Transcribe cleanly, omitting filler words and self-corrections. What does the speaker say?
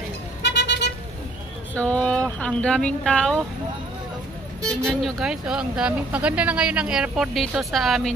So, ang daming tao. Tingnan nyo guys, oh, ang dami. Maganda na ngayon ang airport dito sa amin.